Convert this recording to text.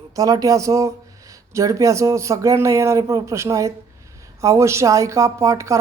तलाठी असो, झडपी असो, सगळ्यांना येणारे प्रश्न आहेत. अवश्य ऐका, पाठ करा.